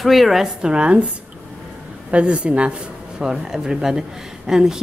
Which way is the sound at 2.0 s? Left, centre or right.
Centre.